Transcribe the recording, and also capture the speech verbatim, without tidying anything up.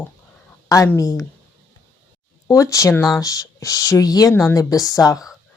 Амінь. Отче наш, що є на небесах,